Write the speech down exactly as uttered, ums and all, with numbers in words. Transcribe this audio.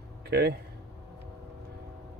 Okay.